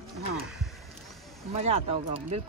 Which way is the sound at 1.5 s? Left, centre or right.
Centre.